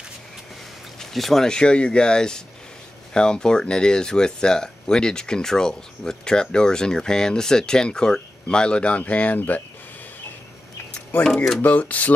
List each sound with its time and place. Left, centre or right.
0.9 s speech: centre; by 9.6 s left
11.2 s speech: centre
11.6 s speech: left